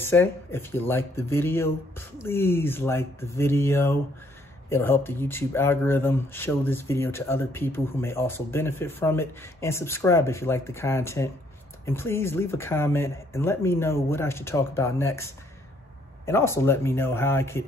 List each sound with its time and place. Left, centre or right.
0.0 s speech: centre
16.3 s speech: centre